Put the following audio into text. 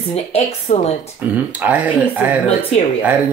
It's an excellent piece of material. I had a